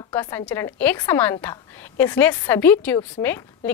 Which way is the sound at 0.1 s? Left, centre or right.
Centre.